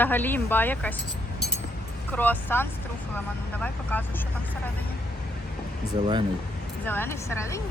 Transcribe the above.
Взагалі імба якась. Круасан з труфелем. А ну давай показуй, що там всередині. Зелений. Зелений всередині?